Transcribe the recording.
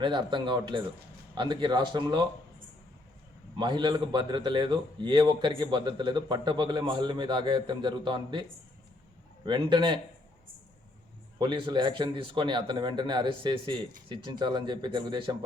అనేది అర్థం కావట్లేదు. అందుకే రాష్ట్రంలో మహిళలకు భద్రత లేదు, ఏ ఒక్కరికి భద్రత లేదు. పట్టపగలే మహిళల మీద అఘాయిత్యం జరుగుతూ ఉంది. వెంటనే పోలీసులు యాక్షన్ తీసుకొని అతను వెంటనే అరెస్ట్ చేసి శిక్షించాలని చెప్పి తెలుగుదేశం.